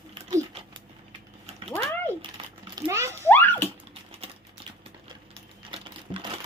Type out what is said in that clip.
ว้าย แม่ว้าย